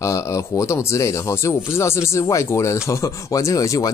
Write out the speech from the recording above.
活动之类的哈，所以我不知道是不是外国人玩这个游戏玩。